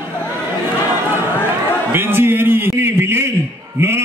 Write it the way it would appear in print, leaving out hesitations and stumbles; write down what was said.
Benji Eri villain.